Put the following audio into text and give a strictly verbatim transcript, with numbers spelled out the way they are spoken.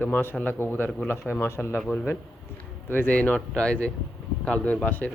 তো মাশাল্লাহ কবুতরগুলো সবাই মাশাল্লাহ বলবেন। তো এই যে এই নটটা, এই যে কালদমের বাঁশের।